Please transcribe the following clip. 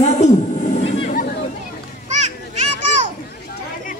1.